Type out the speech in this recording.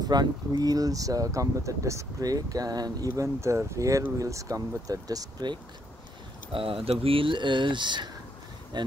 Front wheels come with a disc brake, and even the rear wheels come with a disc brake. The wheel is in